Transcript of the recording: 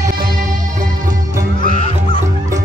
(no speech)